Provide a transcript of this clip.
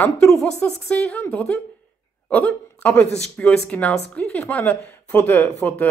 Drauf, was das gesehen haben, oder? Oder? Aber das ist bei uns genau das Gleiche. Ich meine, von der